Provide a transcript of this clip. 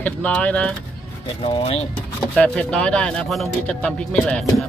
เผ็ดน้อยนะ เผ็ดน้อย แต่เผ็ดน้อยได้นะเพราะน้องบีจะตำพริกไม่แหลกนะครับ